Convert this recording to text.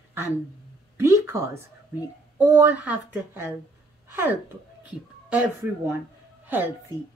And because we all have to help keep everyone healthy.